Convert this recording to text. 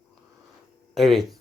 Evet.